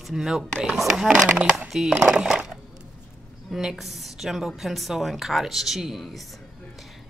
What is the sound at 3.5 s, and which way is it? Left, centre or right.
Speech, centre.